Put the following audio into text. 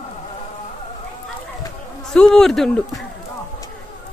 ಸೂಬೂರ್ದುಂಡು.